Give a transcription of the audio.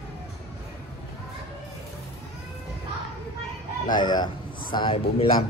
Cái này size 45.